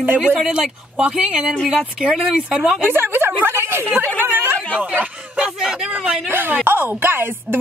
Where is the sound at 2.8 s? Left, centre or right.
Right.